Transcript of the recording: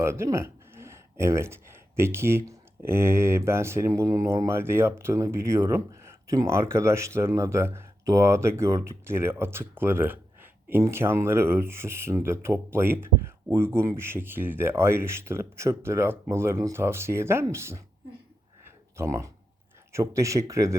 Değil mi? Evet. Peki ben senin bunu normalde yaptığını biliyorum. Tüm arkadaşlarına da doğada gördükleri atıkları imkanları ölçüsünde toplayıp uygun bir şekilde ayrıştırıp çöplere atmalarını tavsiye eder misin? Tamam. Çok teşekkür ederim.